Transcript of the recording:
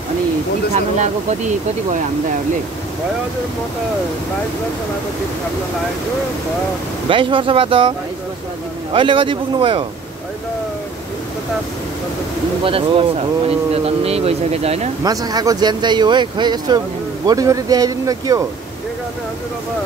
अनि टिप खानु लागेको कति कति भयो हामीहरूले? भयो हजुर, म त 22 वर्षबाट टिप खान लागेको। 22 वर्षबाट? 22 वर्ष। अहिले कति पुग्नुभयो? अहिले 49 वर्ष। 49 वर्ष भनेपछि त टन्नै भइसकेछ होइन? माछा खाएको ज्यान चाहियो है। खै यस्तो बोडी सोडी देखाइदिनु न, के हो? के गर्ने हजुर अब।